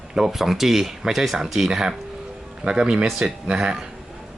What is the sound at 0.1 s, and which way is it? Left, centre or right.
Speech, centre.